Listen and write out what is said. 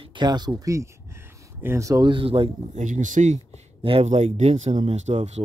Castle Peak. And so this is like, as you can see, they have like dents in them and stuff. So.